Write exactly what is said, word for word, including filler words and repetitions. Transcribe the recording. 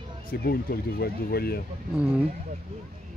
C'est beau une coque de, voile, de voilier. Mhm.